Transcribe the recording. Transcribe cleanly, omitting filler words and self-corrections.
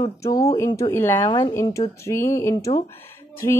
2 into 11 into 3 into 3.